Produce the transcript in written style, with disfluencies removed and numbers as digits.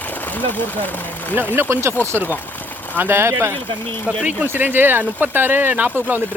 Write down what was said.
நல்ல ஃபோர்ஸாக இருக்கும். இன்னும் கொஞ்சம் ஃபோர்ஸ் இருக்கும். அந்த இப்போ தண்ணி. இப்போ ஃப்ரீக்குவன்சி ரேஞ்சு 36 40க்குள்ளே வந்துட்டு.